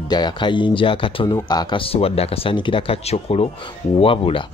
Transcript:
Akayinja akatono akasu wadde akasaanikira ka cokolo, wabula.